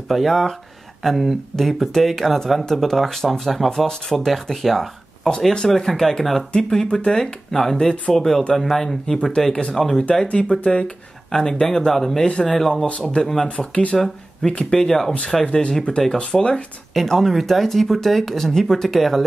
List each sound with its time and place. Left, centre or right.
0.1 s speech: centre; by 9.8 s left
9.8 s speech: centre
10.2 s speech: left; by 12.8 s centre
12.8 s speech: left
13.3 s speech: centre
14.4 s speech: centre
16.9 s speech: centre